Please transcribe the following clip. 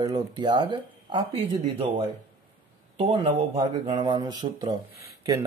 ત્યાગ આપી જ દીધો હોય તો નવો ભાગ ગણવાનું સૂત્ર કે.